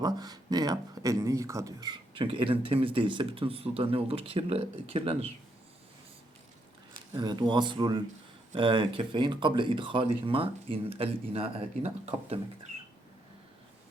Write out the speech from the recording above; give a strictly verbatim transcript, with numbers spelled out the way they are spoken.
Ne yap? Elini yıka diyor. Çünkü elin temiz değilse bütün suda ne olur? Kirli, kirlenir. Evet. Vaslul e, keffeyn kable idhalihima in el ina'e. İna kap demektir.